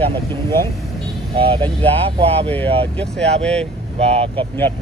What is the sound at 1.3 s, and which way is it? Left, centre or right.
Speech, centre.